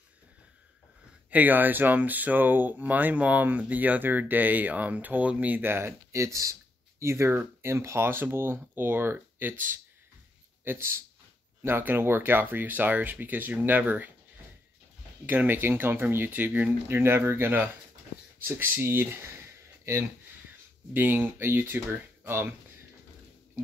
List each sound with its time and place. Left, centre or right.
1.3 s a man's voice: right
15.2 s speech: right